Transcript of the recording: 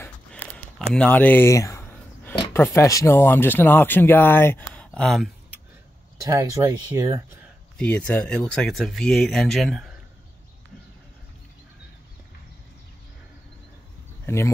I'm not a professional. I'm just an auction guy. Tags right here. It looks like it's a V8 engine. And you're